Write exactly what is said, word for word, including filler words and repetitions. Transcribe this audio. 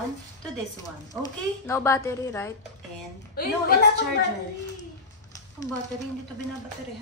To this one. Okay? No battery, right? And no, it's charger. Ang battery, hindi to binabattery.